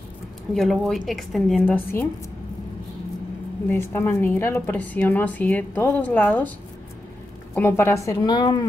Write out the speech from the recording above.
Yo lo voy extendiendo así, de esta manera, lo presiono así de todos lados, como para hacer una